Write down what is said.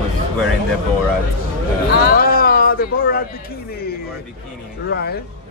Wearing the Borat. Ah, the Borat bikini. Borat bikini. Right.